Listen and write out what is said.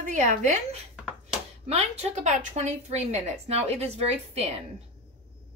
The oven. Mine took about 23 minutes. Now it is very thin.